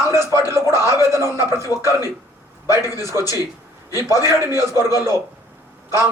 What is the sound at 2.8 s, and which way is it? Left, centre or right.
Speech, left.